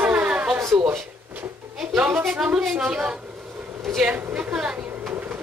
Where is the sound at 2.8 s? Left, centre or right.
Centre.